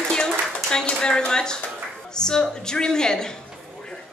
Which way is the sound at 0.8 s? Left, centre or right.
Left.